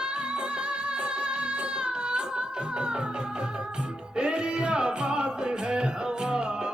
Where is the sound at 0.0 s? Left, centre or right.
Right.